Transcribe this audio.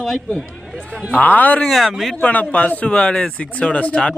ஆறுங்க. Meet பண்ண first பாலே சிக்ஸோட start.